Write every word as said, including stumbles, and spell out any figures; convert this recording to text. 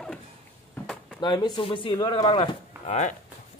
Đây Mitsubishi nữa đấy các bác này. Đấy.